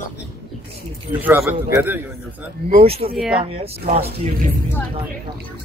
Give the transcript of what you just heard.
You travel together, you and your son? Most of the time, yes. Last year we've been to 9 countries.